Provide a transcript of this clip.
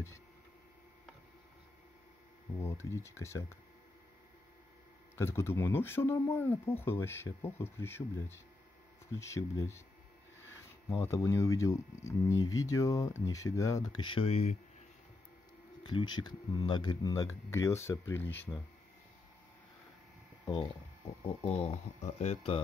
Вот, видите, косяк. Я такой думаю, ну все нормально, похуй вообще, похуй, включу, блядь. Включил, блядь. Мало того, не увидел ни видео, нифига, так еще и ключик нагрелся прилично. О, а это.